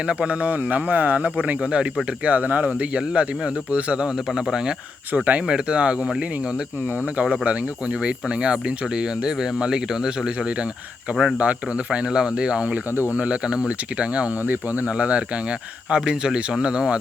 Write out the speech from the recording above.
என்ன பண்ணணும், நம்ம அன்னபூர்ணிக்கு வந்து அடிபட்டிருக்கு, அதனால் வந்து எல்லாத்தையுமே வந்து புதுசாக தான் வந்து பண்ண போகிறாங்க. ஸோ டைம் எடுத்து தான் ஆகும் மல்லி, நீங்கள் வந்து ஒன்றும் கவலைப்படாதீங்க, கொஞ்சம் வெயிட் பண்ணுங்கள் அப்படின்னு சொல்லி வந்து மல்லிக்கிட்ட வந்து சொல்லிட்டாங்க. அதுக்கப்புறம் டாக்டர் வந்து ஃபைனலாக வந்து அவங்களுக்கு வந்து ஒன்றும் இல்லை, கண்ணு முழிச்சிக்கிட்டாங்க, அவங்க வந்து இப்போ வந்து நல்லா தான் இருக்காங்க அப்படின்னு சொல்லி சொன்னதும்.